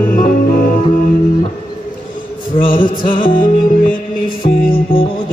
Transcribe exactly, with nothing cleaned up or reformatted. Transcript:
For all the time you made me feel.